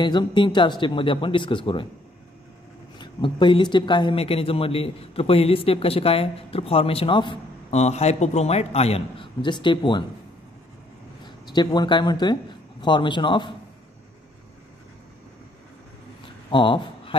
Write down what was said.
Mechanism तीन चार स्टेपमध्ये आपण डिस्कस करूया. मग पहिली स्टेप काय आहे मेकॅनिझममधली? तर पहिली स्टेप कशी काय आहे? तर फॉर्मेशन ऑफ हायपोब्रोमाइड आयन, म्हणजे स्टेप 1. स्टेप 1 काय म्हणतोय? Formation of.